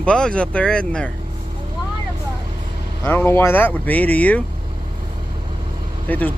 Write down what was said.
Bugs up there, isn't there? A lot of bugs. I don't know why that would be, do you? Think there's